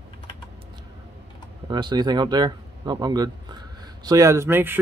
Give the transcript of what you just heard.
I missed anything out there? Nope, I'm good. So yeah, just make sure